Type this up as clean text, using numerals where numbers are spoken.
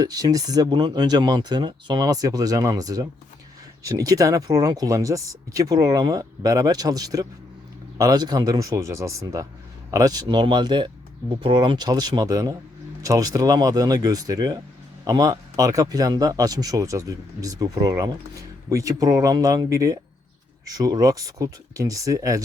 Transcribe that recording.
Şimdi size bunun önce mantığını, sonra nasıl yapılacağını anlatacağım. Şimdi iki tane program kullanacağız. İki programı beraber çalıştırıp aracı kandırmış olacağız aslında. Araç normalde bu programın çalışmadığını, çalıştırılamadığını gösteriyor. Ama arka planda açmış olacağız biz bu programı. Bu iki programdan biri şu Rock Scoot, ikincisi LG.